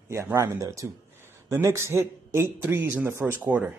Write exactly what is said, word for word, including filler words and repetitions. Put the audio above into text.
Yeah, I'm rhyming there too. The Knicks hit eight threes in the first quarter.